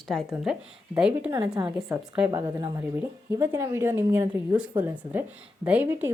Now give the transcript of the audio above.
ಇಷ್ಟ ಆಯಿತು ಅಂದರೆ ದಯವಿಟ್ಟು ನನ್ನ ಚಾನಲ್ಗೆ ಸಬ್ಸ್ಕ್ರೈಬ್ ಆಗೋದನ್ನು ಮರಿಬೇಡಿ. ಇವತ್ತಿನ ವಿಡಿಯೋ ನಿಮಗೇನಾದರೂ ಯೂಸ್ಫುಲ್ ಅನಿಸಿದ್ರೆ ದಯವಿಟ್ಟು.